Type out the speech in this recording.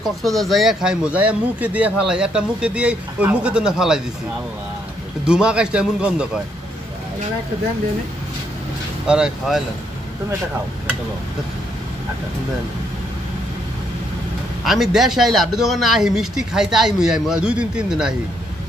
কক্সবাজার যাইয়া খাইমো, যাইয়া মুখে দিয়ে ফালাই, একটা মুখে দিয়ে ওই মুখে তো না ফালাই দিছি, ধুমা কাশটা এমন গন্ধ কয়। আরে খাওয়াইলাম। তুমি এটা খাও, এটা। আমি দেশ আইলে আপনি দোকানে আহি মিষ্টি খাইতে আইমু, আইমু 2 দিন 3 দিন আহি।